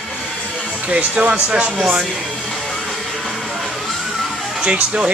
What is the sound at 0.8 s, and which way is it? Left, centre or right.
Speech, right.